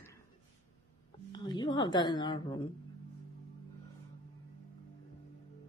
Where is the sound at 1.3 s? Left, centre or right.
Centre.